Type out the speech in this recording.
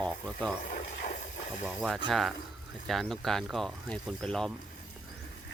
อกแล้วก็ เขาบอกว่าถ้าอาจารย์ต้องการก็ให้คนไปล้อม